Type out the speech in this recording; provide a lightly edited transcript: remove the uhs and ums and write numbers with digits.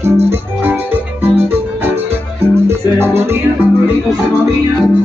Se ponía, se movía.